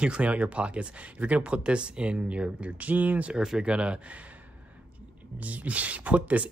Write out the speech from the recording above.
You clean out your pockets. If you're gonna put this in your jeans, or if you're gonna put this